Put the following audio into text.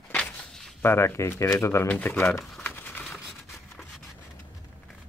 para que quede totalmente claro.